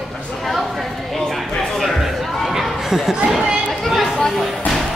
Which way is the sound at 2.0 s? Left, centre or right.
Centre.